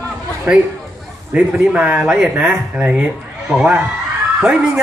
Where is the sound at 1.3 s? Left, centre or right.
Centre.